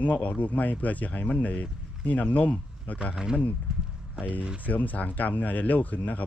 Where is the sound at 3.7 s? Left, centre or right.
Centre.